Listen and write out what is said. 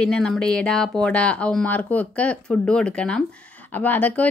പിന്നെ നമ്മുടെ എടാ പോടാ അവന്മാർക്കും ഒക്കെ ഫുഡ് കൊടുക്കണം. അപ്പോൾ അതൊക്കെ.